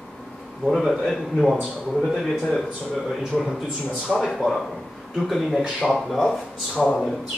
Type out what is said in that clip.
Որովհետև այդ նյուանսը, որովհետև եթե ինչ որ հմտությունը սխալ եք պարապում, դուք կլինեք շատ լավ սխալ անելուց։